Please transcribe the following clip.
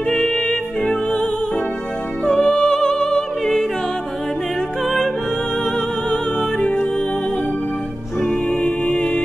Bendición, tu mirada en el Calvario.